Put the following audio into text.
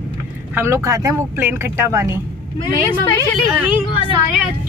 हम लोग खाते हैं वो प्लेन खट्टा पानी। नहीं स्पेशली हींग वाला। सारे।